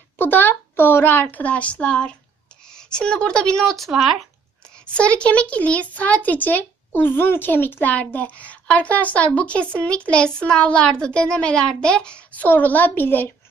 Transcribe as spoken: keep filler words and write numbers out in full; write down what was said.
Bu da doğru arkadaşlar. Şimdi burada bir not var. Sarı kemik iliği sadece uzun kemiklerde. Arkadaşlar bu kesinlikle sınavlarda, denemelerde sorulabilir.